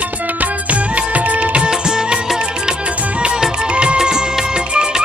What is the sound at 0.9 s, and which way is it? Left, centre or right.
Music, right.